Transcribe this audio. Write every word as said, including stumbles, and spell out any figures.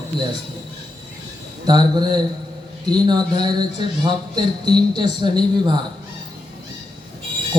ইতিহাস নিয়ে। তারপরে তিন অধ্যায় রয়েছে ভক্তের তিনটে শ্রেণী বিভাগ।